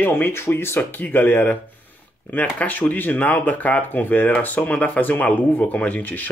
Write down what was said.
Realmente foi isso aqui, galera. Né, a caixa original da Capcom, velho. Era só mandar fazer uma luva, como a gente chama.